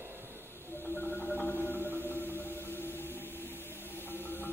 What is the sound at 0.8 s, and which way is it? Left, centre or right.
Marimba, left.